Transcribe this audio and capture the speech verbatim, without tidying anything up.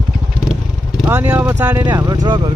अनि अब चाँडै नै हाम्रो ट्रकहरू।